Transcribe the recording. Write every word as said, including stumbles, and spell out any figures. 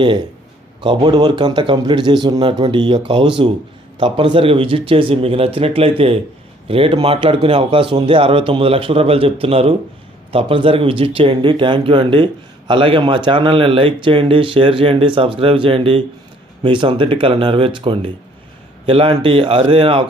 Cupboard work అంతా complete చేసి ఉన్నటువంటి ఈ యొక్క హౌసు తప్పనిసరిగా విజిట్ చేసి మీకు నచ్చినట్లయితే రేటు మాట్లాడుకునే అవకాశం ఉంది. అరవై తొమ్మిది లక్షల రూపాయలు చెప్తున్నారు. తప్పనిసరిగా విజిట్ చేయండి. Thank you అండి. అలాగే మా ఛానల్ని లైక్ చేయండి, షేర్ చేయండి, సబ్స్క్రైబ్ చేయండి. మీ సొంతింటి కల నెరవేర్చుకోండి. ఇలాంటి అరుదైన.